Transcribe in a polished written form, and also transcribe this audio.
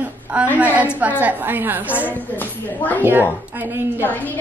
On my Xbox at my house. Cool. Yeah, I named it.